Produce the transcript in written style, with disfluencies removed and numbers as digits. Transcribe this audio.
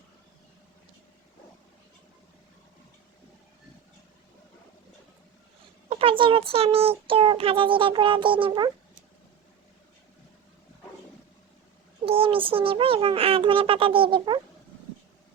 এ পর্যায়ে হচ্ছে আমি একটু ভাজা জিরা গুঁড়ো দিয়ে নেব, দিয়ে মিশিয়ে নেব এবং ধনে পাতা দিয়ে দেব।